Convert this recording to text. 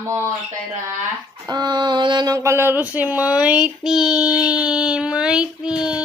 Mo, Tyra. Ah, wala nang kalaro si Mighty. Mighty.